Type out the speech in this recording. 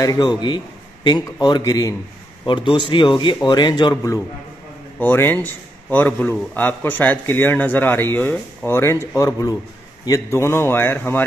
ही होगी पिंक और ग्रीन, और दूसरी होगी ऑरेंज और ब्लू। ऑरेंज और ब्लू आपको शायद क्लियर नज़र आ रही हो, ऑरेंज और ब्लू, ये दोनों वायर हमारे।